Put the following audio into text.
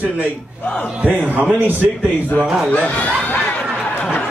Like, damn, how many sick days do I got left?